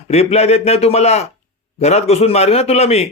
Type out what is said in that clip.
Reply देत नाही तू मला. घरात घुसून मारीन ना तुला मी.